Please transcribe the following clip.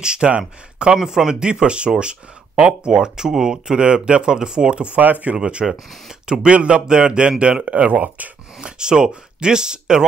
Each time coming from a deeper source upward to the depth of the 4 to 5 kilometer to build up there, then erupt. So this